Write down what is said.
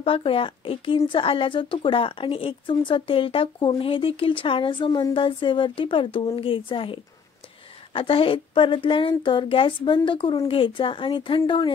पाकळ्या, 1 इंच आल्याचा तुकडा आणि 1 चमचा तेल टाकून हे देखील छान असं मंद आचेवरती परतवून घ्यायचं आहे. आता हे परतल्यानंतर गॅस बंद करून घ्यायचा आणि थंड होण्यासाठी.